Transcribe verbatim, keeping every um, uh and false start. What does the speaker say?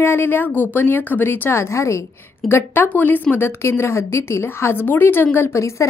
मिळालेल्या गोपनीय खबरीच्या आधारे गट्टा पोलीस मदत केंद्र हद्दीतील हाजबोडी जंगल परिसरात.